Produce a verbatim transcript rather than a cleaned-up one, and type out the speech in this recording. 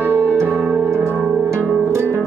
(no speech)